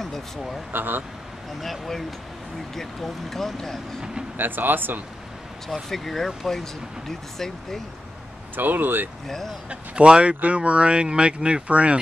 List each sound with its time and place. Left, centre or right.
0.0 s speech: centre
0.7 s speech: right
1.6 s speech: centre
4.4 s speech: right
5.9 s speech: centre
8.5 s speech: right
9.3 s speech: centre
9.7 s speech: right